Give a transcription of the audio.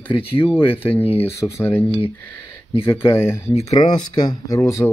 Крытье, это не, собственно говоря, никакая не краска розовая.